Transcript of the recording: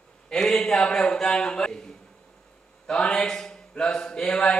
એવી રીતે આપણે ઉદાહરણ number 3x 2y.